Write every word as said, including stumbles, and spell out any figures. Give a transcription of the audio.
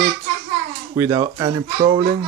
without any problem.